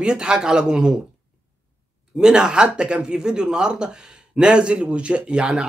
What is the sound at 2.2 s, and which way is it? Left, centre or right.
Speech, centre.